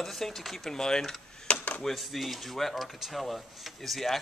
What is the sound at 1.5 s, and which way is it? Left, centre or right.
Speech, left.